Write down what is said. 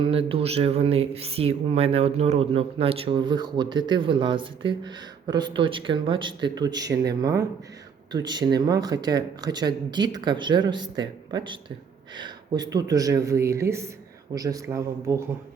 Не дуже вони всі у мене однородно почали виходити, вилазити. Росточки, бачите, тут ще нема, тут ще нема, хоча дітка вже росте. Бачите? Ось тут уже виліз, уже слава Богу.